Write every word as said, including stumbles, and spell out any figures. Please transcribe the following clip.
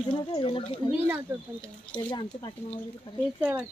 एकदा आमच्या पाठीमागे वगैरे. तेच आहे.